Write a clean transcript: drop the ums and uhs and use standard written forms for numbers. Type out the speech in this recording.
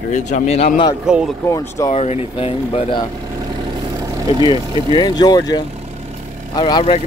I mean, I'm not Cole the Cornstar or anything, but if you're in Georgia, I recommend.